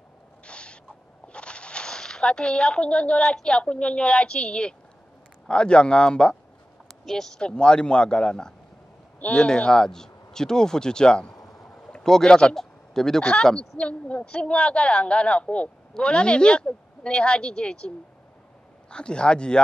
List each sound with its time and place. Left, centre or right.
0.5 s owl: left
1.2 s a woman's voice: left
6.9 s a sound: centre
7.3 s a woman's voice: centre
11.4 s a sound: centre
13.2 s a woman's voice: left